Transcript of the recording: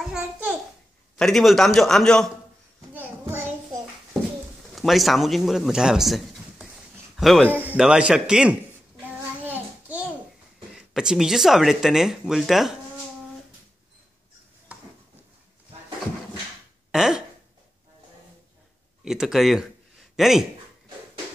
ફરીથી બોલ. આમ જો, આમ જો, મારી સામું જોઈને બોલે, મજા આવશે. હવે બોલ, દવા શકીન. પછી બીજું શું આવડે તને બોલતા? હે, એ તો કહ્યું જાની.